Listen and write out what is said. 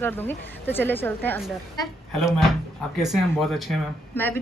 कर दूंगी। तो चलिए चलते हैं अंदर। हेलो मैम, आप कैसे हैं? हम बहुत अच्छे हैं मैम। मैं भी।